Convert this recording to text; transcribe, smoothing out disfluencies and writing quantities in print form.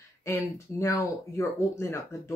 And now you're opening up the door.